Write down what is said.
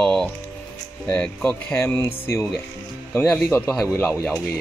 個 cam seal 嘅。咁因為呢個都係會漏油嘅嘢。